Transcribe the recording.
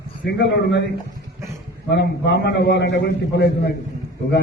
Single road ఉన్నది. మనం పామన్న పోవాలంటే కూడా తిప్పలవుతున్నది. ఒక.